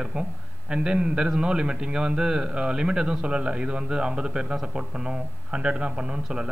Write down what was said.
இருக்கும். And then there is no limit. இங்கே வந்து லிமிட் எதுவும் சொல்லலை. இது வந்து 50 பேர் தான் சப்போர்ட் பண்ணும், 100 தான் பண்ணுன்னு சொல்லலை.